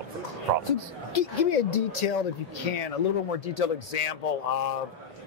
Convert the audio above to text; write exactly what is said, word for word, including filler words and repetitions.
problems. So g- give me a detailed, if you can, a little bit more detailed example of